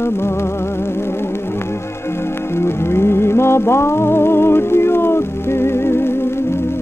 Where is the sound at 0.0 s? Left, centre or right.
Left.